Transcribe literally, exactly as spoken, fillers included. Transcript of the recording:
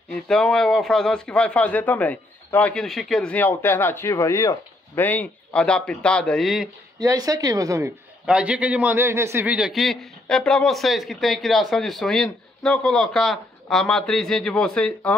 Então é o Alfrazão que vai fazer também. Então aqui no chiqueirozinho alternativo aí, ó, bem adaptado aí. E é isso aqui, meus amigos. A dica de manejo nesse vídeo aqui é para vocês que tem criação de suíno, não colocar a matrizinha de vocês.